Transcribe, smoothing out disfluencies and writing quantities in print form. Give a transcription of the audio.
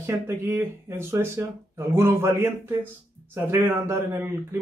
Gente aquí en Suecia, algunos valientes, se atreven a andar en el clima.